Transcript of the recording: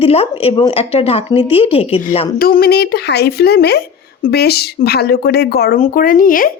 দিলাম এবং একটা ঢাকনি দিয়ে ঢেকে দিলাম। 2 মিনিট হাই ফ্লেমে বেশ ভালো করে গরম করে নিয়ে।